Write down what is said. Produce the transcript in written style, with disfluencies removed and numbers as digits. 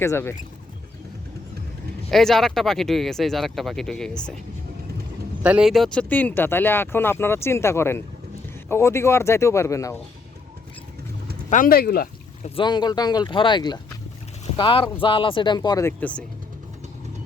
যাবে। এই যে আর একটা পাখি ঢুকে গেছে, এই যে আর একটা পাখি ঢুকে গেছে। তাহলে এইটা হচ্ছে তিনটা। তাহলে এখন আপনারা চিন্তা করেন, ওদিকে আর যাইতেও পারবে না ও। টান দেয় এগুলা, জঙ্গল টঙ্গল ঠরা এগুলা। কার জাল আছে এটা আমি পরে দেখতেছি।